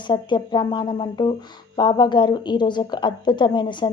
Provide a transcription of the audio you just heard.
సత్య ప్రమాణం అంటూ బాబాగారు ఈరోజు ఒక అద్భుతమైన.